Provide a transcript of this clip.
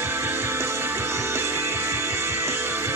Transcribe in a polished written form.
(no speech)